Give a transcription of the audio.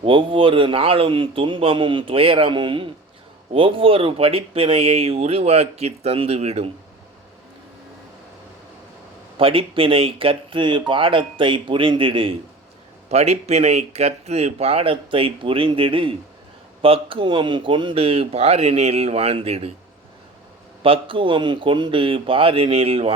ஒவ்வொரு நாளும் துன்பமும் துயரமும் ஒவ்வொரு படிப்பினையை உருவாக்கி தந்துவிடும். படிப்பினை கற்று பாடத்தை புரிந்திடு. படிப்பினை கற்று பாடத்தை புரிந்திடு. பக்குவம் கொண்டு பாரினில் வாழ்ந்திடு. பக்குவம் கொண்டு பாரினில்.